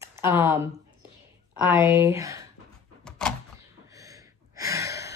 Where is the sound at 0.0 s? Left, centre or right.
Centre.